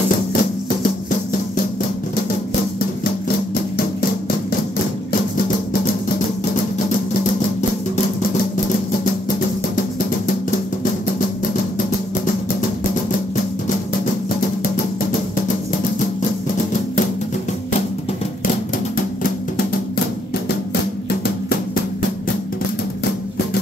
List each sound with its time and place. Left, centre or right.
0.3 s music: left
3.0 s music: left